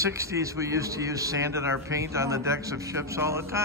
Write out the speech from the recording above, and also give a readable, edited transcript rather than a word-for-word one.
60s, we used to use sand in our paint on the decks of ships all the time.